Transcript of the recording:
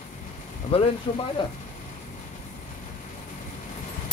אבל אין שום בעיה.